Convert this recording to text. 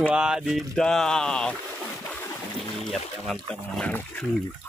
Wadidaw. Lihat teman-temanku.